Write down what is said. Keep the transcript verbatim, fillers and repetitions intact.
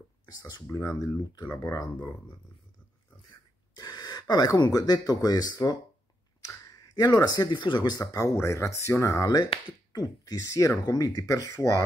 Sta sublimando il lutto, elaborandolo da, da, da, da tanti anni. Vabbè, comunque, detto questo, e allora si è diffusa questa paura irrazionale che tutti si erano convinti, persuasi,